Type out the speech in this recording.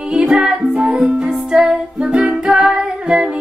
That death is death, oh good God, let me.